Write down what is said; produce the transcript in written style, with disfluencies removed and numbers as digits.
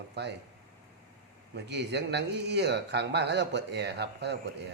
ไฟ เมื่อกี้เสียงดังอี้อี้ข้างบ้านเขาจะเปิดแอร์ครับเขาจะเปิดแอร์